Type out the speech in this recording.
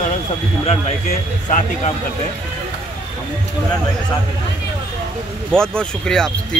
और सब इमरान भाई के साथ ही काम करते हैं, हम इमरान भाई के साथ ही काम करते हैं। बहुत बहुत शुक्रिया आप।